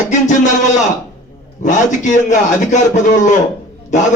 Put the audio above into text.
తగ్గించిన దానివల్ల రాజకీయంగా అధికార పదవుల్లో దాదాపు.